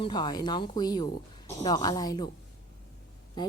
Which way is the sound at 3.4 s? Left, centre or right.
Centre.